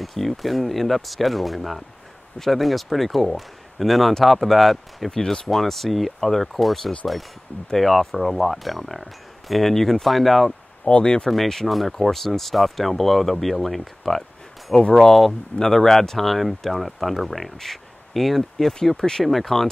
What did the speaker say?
You can end up scheduling that, which I think is pretty cool. And then on top of that, if you just want to see other courses, like they offer a lot down there. And you can find out all the information on their courses and stuff down below. There'll be a link. But overall, another rad time down at Thunder Ranch. And if you appreciate my content,